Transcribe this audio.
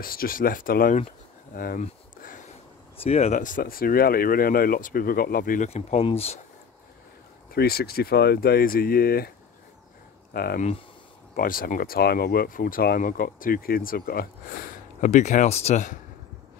It's just left alone. So yeah, that's the reality really. I know lots of people have got lovely looking ponds 365 days a year, but I just haven't got time. I work full time, I've got two kids, I've got a big house to